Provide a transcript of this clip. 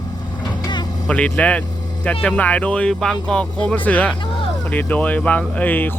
ผลิตและจัดจำหน่ายโดยบางกอกโคมันเสือ ผลิตโดยบางเอย